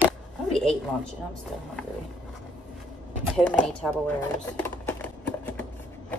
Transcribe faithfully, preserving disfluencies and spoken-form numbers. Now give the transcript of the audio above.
I already ate lunch and I'm still hungry. Too many Tupperwares.